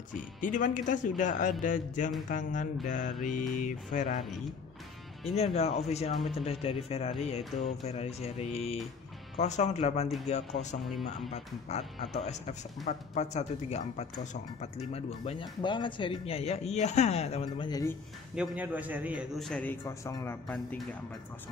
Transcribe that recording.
Di depan kita sudah ada jam tangan dari Ferrari. Ini adalah official merchandise dari Ferrari, yaitu Ferrari seri 0830544 atau SF441340452. Banyak banget serinya ya. Iya teman-teman, jadi dia punya dua seri, yaitu seri 08340.